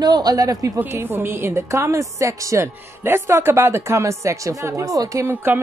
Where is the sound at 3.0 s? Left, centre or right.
Right.